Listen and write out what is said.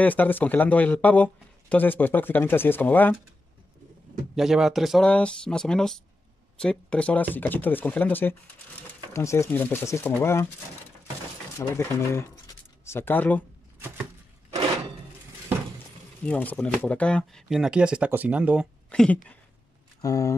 Estar descongelando el pavo. Entonces, pues prácticamente así es como va. Ya lleva 3 horas más o menos. Sí, 3 horas y cachito descongelándose. Entonces, miren, pues así es como va. A ver, déjenme sacarlo. Y vamos a ponerlo por acá. Miren, aquí ya se está cocinando.